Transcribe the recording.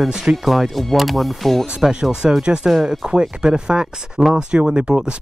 Street Glide 114 Special. So just a quick bit of facts. Last year when they brought the